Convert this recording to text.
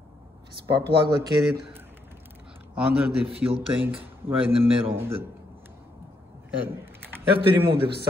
Spark plug located under the fuel tank, right in the middle of the head. You have to remove the